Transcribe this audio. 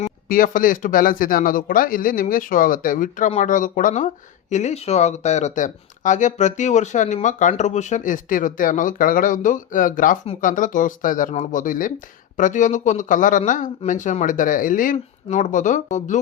PF ಅಲ್ಲಿ ಎಷ್ಟು balance ಇದೆ ಅನ್ನೋದು ಕೂಡ ಇಲ್ಲಿ ನಿಮಗೆ ಶೋ ಆಗುತ್ತೆ. ವಿತ್ಡ್ರಾ ಮಾಡಿರೋದು ಕೂಡ ಇಲ್ಲಿ ಶೋ ಆಗ್ತಾ ಇರುತ್ತೆ. ಹಾಗೆ ಪ್ರತಿ ವರ್ಷ ನಿಮ್ಮ ಕಾಂಟ್ರಿಬ್ಯೂಷನ್ ಎಷ್ಟಿರುತ್ತೆ ಅನ್ನೋದು ಕೆಳಗಡೆ ಒಂದು ಗ್ರಾಫ್ ಮುಖಾಂತರ ತೋರಿಸ್ತಾ ಇದ್ದಾರೆ, ನೋಡ್ಬೋದು. ಇಲ್ಲಿ ಪ್ರತಿಯೊಂದಕ್ಕೂ ಒಂದು ಕಲರನ್ನು ಮೆನ್ಷನ್ ಮಾಡಿದ್ದಾರೆ. ಇಲ್ಲಿ ನೋಡ್ಬೋದು, ಬ್ಲೂ.